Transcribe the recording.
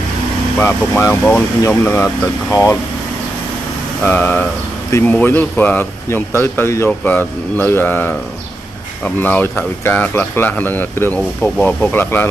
បាទពុកម៉ែបងប្អូនខ្ញុំនឹងទៅថតទី1នោះខ្ញុំទៅយកនៅអំណោយថវិកាខ្លះៗនិងគ្រឿងឧបភោគបរិភោគខ្លះៗ។